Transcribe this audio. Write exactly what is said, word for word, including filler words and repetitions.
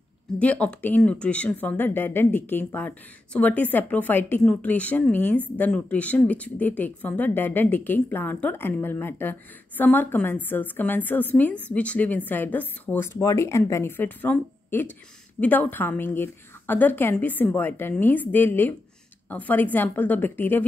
They obtain nutrition from the dead and decaying part. So what is saprophytic nutrition? Means the nutrition which they take from the dead and decaying plant or animal matter. Some are commensals. Commensals means which live inside the host body and benefit from it without harming it. Other can be symbiotic, means they live, uh, for example, the bacteria.